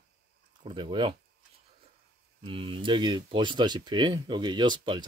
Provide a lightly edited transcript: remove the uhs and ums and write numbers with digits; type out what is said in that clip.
그렇게 되고요. 여기 보시다시피 여기 6발.